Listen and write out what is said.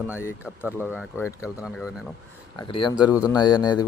ఖత్తర్లో కానీ కువైట్కి వెళ్తున్నాను కదా నేను, అక్కడ ఏం జరుగుతున్నాయి అనేది.